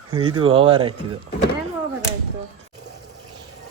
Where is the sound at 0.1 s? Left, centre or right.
Centre.